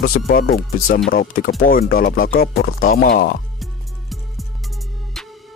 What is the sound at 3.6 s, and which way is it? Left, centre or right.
Music, centre.